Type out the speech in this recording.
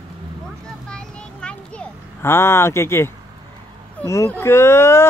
Muka paling manja. Ha, okey. Muka.